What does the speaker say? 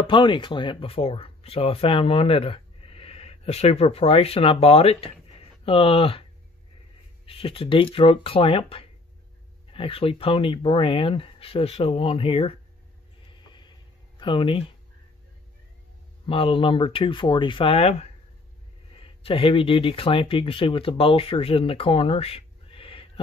A Pony clamp before, so I found one at a super price and I bought it. It's just a deep throat clamp. Actually, Pony brand, says so on here. Pony, model number 245. It's a heavy duty clamp. You can see with the bolsters in the corners.